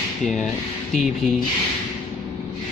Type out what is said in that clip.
点 DP。